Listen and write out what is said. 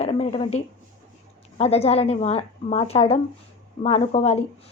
పదజాలాన్ని మాట్లాడడం మానుకోవాలి.